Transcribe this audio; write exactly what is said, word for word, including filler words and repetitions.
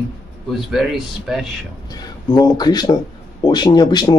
Was very special. Но Кришна очень необычным.